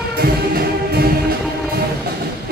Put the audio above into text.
(no speech)